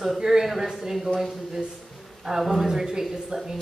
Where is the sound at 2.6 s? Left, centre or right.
Centre.